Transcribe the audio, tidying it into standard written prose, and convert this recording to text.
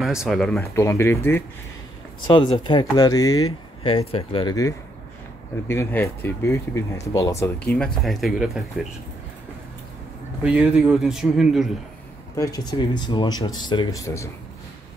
Sayları məhdud olan bir evdir. Sadəcə fərqləri həyət fərqləridir. Yəni birinin həyəti böyükdür, birinin həyəti balacadır. Qiymət həyətə görə fərq verir. Və yeri də gördüyünüz kimi hündürdür. Və keçib evin içində olan şəraiti sizlərə göstərəcəm.